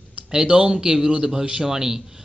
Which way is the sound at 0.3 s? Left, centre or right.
Right.